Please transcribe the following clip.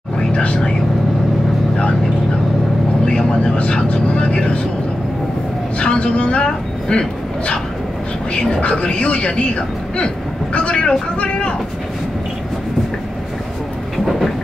声出すなよ。なんでもな、この山では山賊が出るそうだ。山賊が？うん。さあ、その辺で隠れようじゃねえか。うん、隠れろ隠れろ。